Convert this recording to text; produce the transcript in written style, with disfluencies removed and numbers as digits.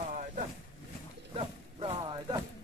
Da, da, da.